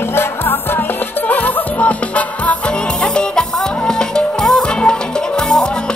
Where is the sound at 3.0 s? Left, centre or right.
Centre.